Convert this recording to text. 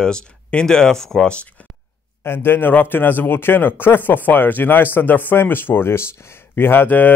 In the earth crust and then erupting as a volcano. Krafla fires in Iceland are famous for this. We had a